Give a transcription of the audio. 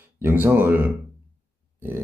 영상을.